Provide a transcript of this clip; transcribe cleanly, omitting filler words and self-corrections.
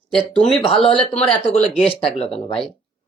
তুমি ভালো হলে তোমার এতগুলো গেস্ট থাকলো কেন ভাই?